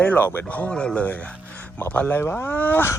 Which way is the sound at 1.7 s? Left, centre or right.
Left.